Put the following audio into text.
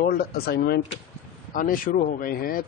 Assignment आने शुरू हो गए हैं।